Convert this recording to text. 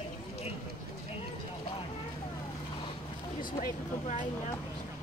Just waiting for Brian now.